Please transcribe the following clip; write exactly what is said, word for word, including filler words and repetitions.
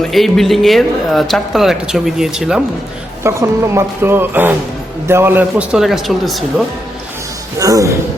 এই বিল্ডিংয়ের চারতলার একটা ছবি দিয়েছিলাম, তখন মাত্র দেওয়ালের প্রস্তরের কাজ চলতেছিল।